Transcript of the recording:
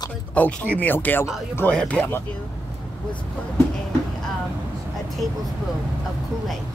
Oh, excuse me. Okay, go ahead, Pamela. Was put a tablespoon of Kool-Aid.